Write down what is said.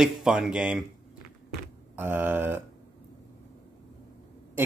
Fun game. It